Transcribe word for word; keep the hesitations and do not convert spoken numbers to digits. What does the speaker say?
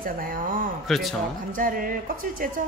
잖아요. 그렇죠. 그래서 감자를 껍질째.